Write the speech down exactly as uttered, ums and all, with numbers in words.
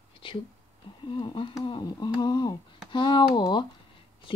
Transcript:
ชึบอ้าวอ้าวอ้าวห้าวเหรอ